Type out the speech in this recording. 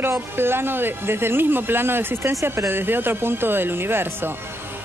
Plano, desde el mismo plano de existencia, pero desde otro punto del universo.